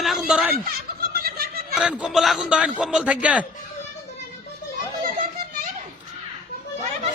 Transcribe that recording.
আগুন ধরেন, ধরেন কম্বল, আগুন ধরেন কম্বল থেকে।